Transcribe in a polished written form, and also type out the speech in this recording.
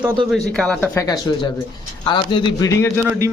তত বেশি কালারটা ফ্যাকাশ হয়ে যাবে। আর আপনি যদি ব্রিডিং এর জন্য ডিম